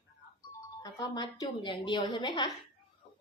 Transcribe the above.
แล้วก็มัดจุ่มอย่างเดียวใช่ไหมคะ